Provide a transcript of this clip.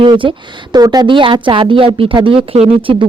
হয়েছে। তো ওটা দিয়ে আর চা দিয়ে আর পিঠা দিয়ে খেয়ে নিচ্ছি।